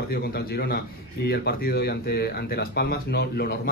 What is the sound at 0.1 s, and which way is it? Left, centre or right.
A man's voice, left.